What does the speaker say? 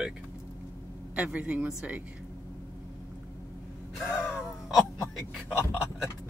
Fake. Everything was fake. Oh my God.